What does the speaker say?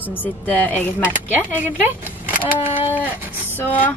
Sitt eget merke, egentlig. Så